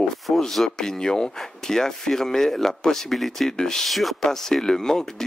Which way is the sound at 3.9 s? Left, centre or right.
Centre.